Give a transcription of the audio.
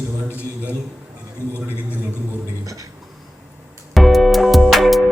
സ്ഥിരമായിട്ട് ചെയ്താൽ എനിക്കും ബോറടിക്കും, നിങ്ങൾക്കും ബോറടിക്കും.